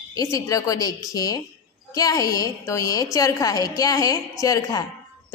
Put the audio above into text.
इस चित्र को देखिए, क्या है ये? तो ये चरखा है। क्या है? चरखा।